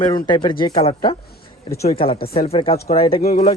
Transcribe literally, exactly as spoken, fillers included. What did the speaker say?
Maroon টাইপের যে কালারটা, এটা চই কালারটা, সেলফের কাজ করা। এটা এগুলো।